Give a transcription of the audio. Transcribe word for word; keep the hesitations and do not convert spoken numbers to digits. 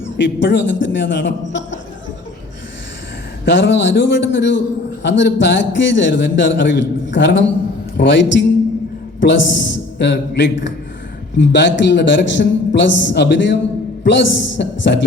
ഇപ്പോഴും അങ്ങനെ തന്നെയാണെന്നാണോ? കാരണം അനൂപേട്ടൻ ഒരു അന്നൊരു പാക്കേജ് ആയിരുന്നു എന്റെ അറിവിൽ. കാരണം writing plus like ബാക്കിലുള്ള ഡയറക്ഷൻ പ്ലസ് അഭിനയം പ്ലസ് സാറ്റലൈറ്റ്.